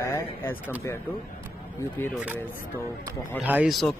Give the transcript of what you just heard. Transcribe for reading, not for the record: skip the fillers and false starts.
है as compare to UP roadways. तो बहुत 250।